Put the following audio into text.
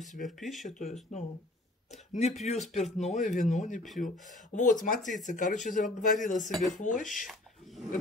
Себе в пищу, то есть, ну, не пью спиртное, вино не пью. Вот, смотрите, короче, заварила себе хвощ.